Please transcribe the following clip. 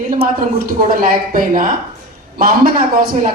నీళ్ళు మాత్రం గుర్తు కూడా లేకపోయినా మా అమ్మ నా కోసం ఇలా.